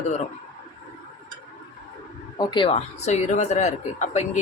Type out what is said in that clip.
வரும். ஓகேவா? ஸோ 20.5 இருக்குது. அப்போ இங்கே.